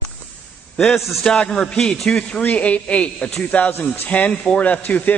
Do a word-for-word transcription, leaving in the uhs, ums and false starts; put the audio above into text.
This is stock number P two three eight eight, a two thousand ten Ford F two fifty.